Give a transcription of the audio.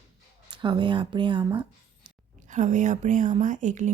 હવે આપણે આમાં એક.